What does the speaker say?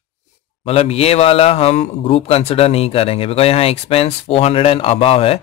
मतलब ये वाला हम ग्रुप कंसिडर नहीं करेंगे because यहाँ expense 400 and above है।